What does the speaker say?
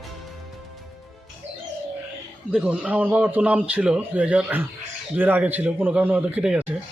দেখুন, আমার বাবার তো নাম ছিল 2002-এর আগে ছিল, কোনো কারণে হয়তো কেটে গেছে।